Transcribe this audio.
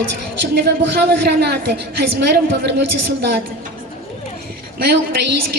Щоб не вибухали гранати, хай з миром повернуться солдати. Ми українські.